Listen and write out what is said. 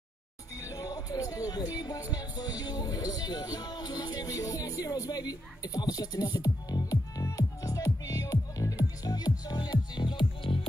Cash Heroes, baby. If I was just another.